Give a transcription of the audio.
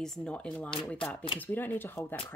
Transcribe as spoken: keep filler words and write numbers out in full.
Is not in alignment with that, because we don't need to hold that crap.